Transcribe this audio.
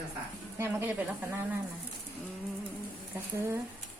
เนี่ยมันก็จะเป๋นลักษณะนั้นนะ ก็คือ